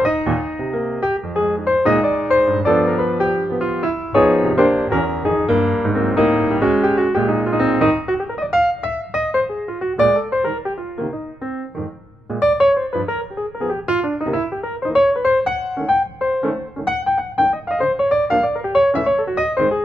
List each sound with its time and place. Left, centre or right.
0.0 s music: centre
1.7 s music: right
2.1 s music: centre
3.3 s music: right
4.4 s music: centre
6.6 s music: centre
12.4 s music: centre
13.7 s piano: right
15.0 s music: centre
15.2 s music: centre
17.1 s piano: right
17.6 s music: centre
19.3 s music: right